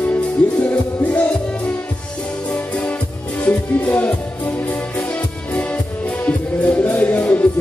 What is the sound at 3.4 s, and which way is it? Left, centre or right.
Music, centre.